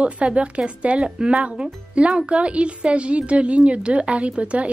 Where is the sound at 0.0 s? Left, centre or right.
Right.